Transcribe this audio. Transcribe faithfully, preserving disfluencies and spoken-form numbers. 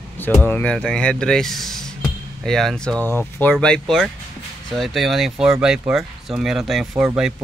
So meron tayong headrest. Ayan, so four by four. So ito yung ating four by four. So meron tayong four by four.